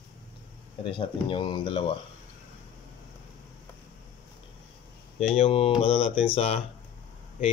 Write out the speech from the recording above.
Erase natin yung dalawa. Yan yung ano natin sa.